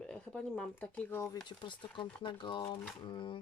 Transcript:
Chyba nie mam takiego, wiecie, prostokątnego.